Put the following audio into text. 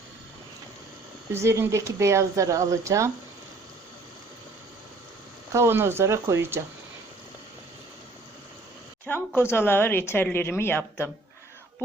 Üzerindeki beyazları alacağım. Kavanozlara koyacağım. Çam kozalağı reçellerimi yaptım.